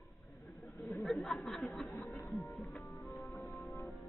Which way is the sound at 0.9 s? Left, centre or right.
Centre.